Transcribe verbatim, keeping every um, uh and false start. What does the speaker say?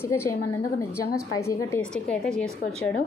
చేయమన్నందుకు నిజంగా స్పైసీగా టేస్టీగా అయితే చేసుకొచ్చాడు.